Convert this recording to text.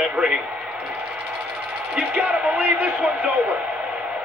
Ring. You've got to believe this one's over.